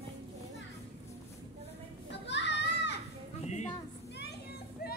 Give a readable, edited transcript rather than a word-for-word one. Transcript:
جی۔